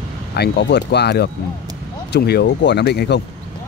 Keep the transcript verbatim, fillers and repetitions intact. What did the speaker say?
Anh có vượt qua được Trung Hiếu của Nam Định hay không?